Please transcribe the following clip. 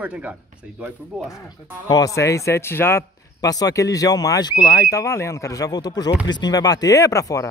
Hein, cara? Isso aí dói por bosta. Ó, CR7 já passou aquele gel mágico lá e tá valendo, cara. Já voltou pro jogo. O Crispim vai bater pra fora.